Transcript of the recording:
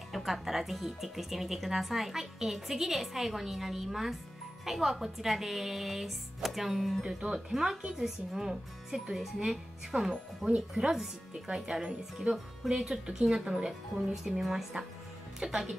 よかったらぜひチェックしてみてください。はい、次で最後になります。最後はこちらです。じゃんというと手巻き寿司のセットですね。しかもここにくら寿司って書いてあるんですけど、これちょっと気になったので購入してみました。ちょっと開け